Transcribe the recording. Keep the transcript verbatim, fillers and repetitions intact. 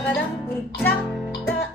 쿵짝.